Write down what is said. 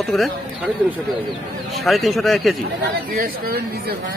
কত করে? 350 টাকা কেজি। 350 টাকা কেজি।